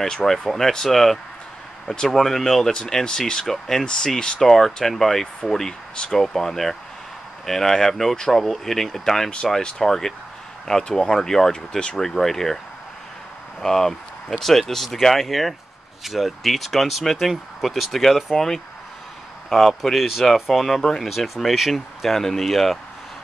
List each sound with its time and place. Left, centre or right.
0.0 s speech: centre
13.6 s speech: centre